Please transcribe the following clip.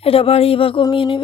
এটা বাড়িয়ে বা কমিয়ে নেবে।